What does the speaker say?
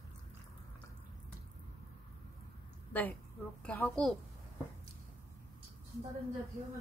네, 이렇게 하고 전자레인지에 데우면.